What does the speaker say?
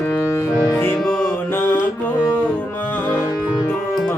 ভেবো না গো মা।